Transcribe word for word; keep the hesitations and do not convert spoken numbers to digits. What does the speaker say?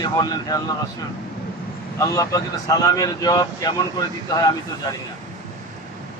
বললেন, হে আল্লাহ রসুল, আল্লাহ পাকের সালামের জবাব কেমন করে দিতে হয় আমি তো জানি না।